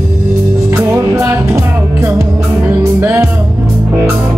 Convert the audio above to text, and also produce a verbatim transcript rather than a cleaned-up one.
There's a cold black cloud coming down.